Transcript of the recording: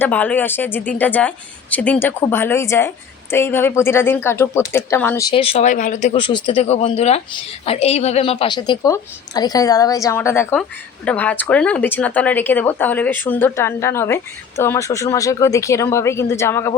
ভালোই আসে, যে দিনটা যায় সেদিনটা খুব ভালোই যায়। তো এইভাবে প্রতিটা দিন কাটুক প্রত্যেকটা মানুষের। সবাই ভালো থেকো, সুস্থ থেকো বন্ধুরা, আর এইভাবে আমার পাশে থেকো। আর এখানে দাদাভাই জামাটা দেখো, ওটা ভাঁজ করে না বিছানার তলায় রেখে দেবো, তাহলে বেশ সুন্দর টান টান হবে। তো আমার শ্বশুরমশাইকেও দেখি এরমভাবেই কিন্তু জামা কাপড়।